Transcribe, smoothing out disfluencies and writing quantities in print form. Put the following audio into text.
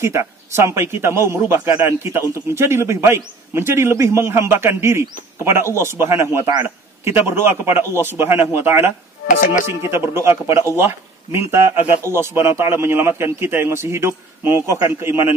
Kita sampai kita mau merubah keadaan kita untuk menjadi lebih baik, menjadi lebih menghambakan diri kepada Allah Subhanahu wa taala. Kita berdoa kepada Allah Subhanahu wa taala, masing-masing kita berdoa kepada Allah, minta agar Allah Subhanahu wa taala menyelamatkan kita yang masih hidup, mengokohkan keimanan.